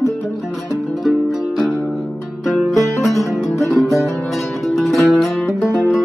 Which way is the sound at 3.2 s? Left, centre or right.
Left.